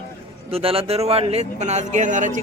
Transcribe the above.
दुधाला दर वाढलेत, पण आज घेणाऱ्याची.